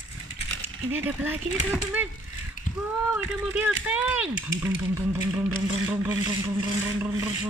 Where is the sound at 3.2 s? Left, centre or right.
Centre.